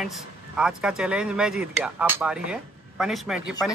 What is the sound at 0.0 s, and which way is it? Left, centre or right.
Speech, centre.